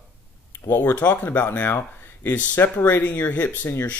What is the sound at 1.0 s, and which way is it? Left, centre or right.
Speech, left.